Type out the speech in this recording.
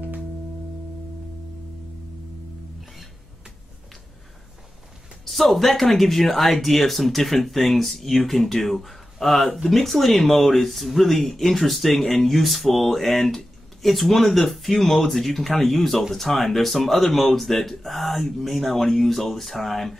So that kind of gives you an idea of some different things you can do. The Mixolydian mode is really interesting and useful, and it's one of the few modes that you can kind of use all the time. There's some other modes that you may not want to use all the time.